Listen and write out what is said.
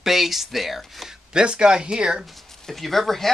Space there. This guy here, if you've ever had